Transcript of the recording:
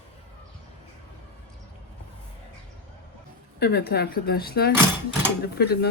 Evet arkadaşlar, şimdi fırına.